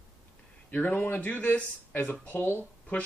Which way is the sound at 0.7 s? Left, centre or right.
Left.